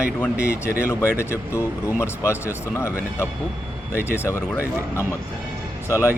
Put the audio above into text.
ఇటువంటి చర్యలు బయట చెప్తూ రూమర్స్ పాస్ చేస్తున్నా అవన్నీ తప్పు. దయచేసి ఎవరు కూడా ఇవి నమ్మద్దు. సో అలాగే.